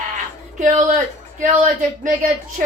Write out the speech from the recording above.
Kill it! Kill it! Make it.